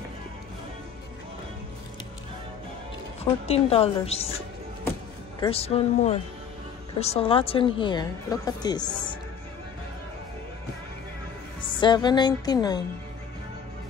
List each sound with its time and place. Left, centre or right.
3.3 s a woman's voice: centre
5.4 s a woman's voice: centre
11.6 s a woman's voice: centre